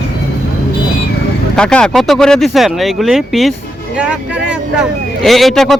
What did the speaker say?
কাকা কত করে দিছেন এইগুলি পিস? এটা কত?